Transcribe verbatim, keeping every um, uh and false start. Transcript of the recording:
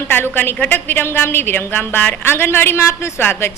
તાલુકાની ઘટક વિરમગામની વિરમગામ બાર આંગણવાડીમાં આપનું સ્વાગત.